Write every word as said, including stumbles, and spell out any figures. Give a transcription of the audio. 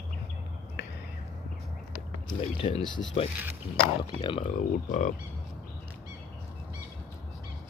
Maybe turn this this way. Knocking down my little wood pile.